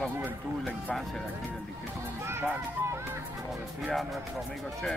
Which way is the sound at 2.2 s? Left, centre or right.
Right.